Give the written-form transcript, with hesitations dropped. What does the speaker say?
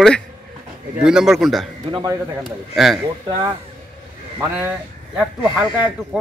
2 নম্বর কোনটা? 2 নম্বর এটা দেখেন ভাই। হ্যাঁ। ওটা মানে একটু হালকা একটু।